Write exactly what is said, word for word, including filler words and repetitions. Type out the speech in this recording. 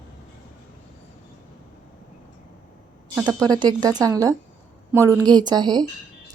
आता परत एकदा चांगलं मळून घ्यायचं आहे.